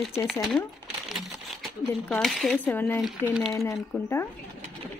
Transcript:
చేశాను. దీని కాస్ట్ 799 అనుకుంటా.